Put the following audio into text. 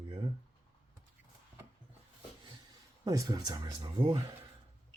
No i sprawdzamy znowu.